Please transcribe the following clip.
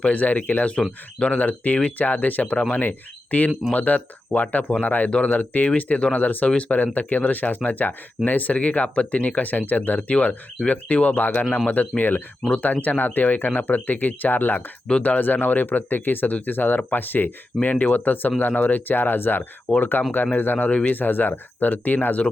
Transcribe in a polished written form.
जाहीर केले असून 2023च्या आदेशाप्रमाणे तीन मदत वाटप होणार आहे. 2023 ते 2026पर्यंत केंद्र शासनाच्या नैसर्गिक आपत्ती निकषांच्या धर्तीवर व्यक्ती व भागांना मदत मिळेल. मृतांच्या नातेवाईकांना प्रत्येकी 4 लाख, दुधाळ जनावरे प्रत्येकी 37,500, मेंढी व तत्सम जनावरे 4,000, ओढकाम करणारी जनावरे 20,000, तर 3,000.